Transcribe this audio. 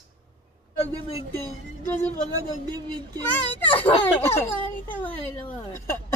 Don't give me kiss. Just forget to give me kiss. Don't worry, don't worry, don't worry, don't worry.